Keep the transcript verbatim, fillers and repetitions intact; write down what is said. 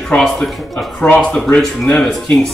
Across the, across the bridge from them is King.